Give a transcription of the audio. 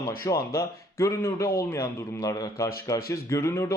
Ama şu anda görünürde olmayan durumlarla karşı karşıyayız. Görünürde